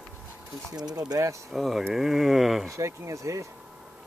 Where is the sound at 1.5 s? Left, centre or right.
Centre.